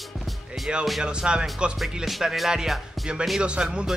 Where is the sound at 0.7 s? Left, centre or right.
Centre.